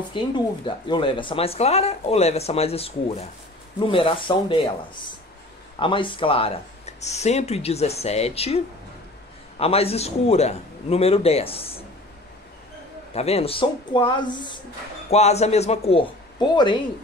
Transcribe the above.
Fiquei em dúvida, eu levo essa mais clara ou levo essa mais escura? Numeração delas. A mais clara, 117. A mais escura, número 10. Tá vendo? São quase, quase a mesma cor. Porém,